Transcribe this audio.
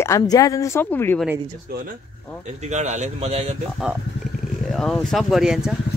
हामी जहाँ जान्छ सबको भिडियो बनाइदिन्छ। यसको होइन? एसडी कार्ड हालेपछि मजा आइजान्थ्यो। सब गरिहाल्छ।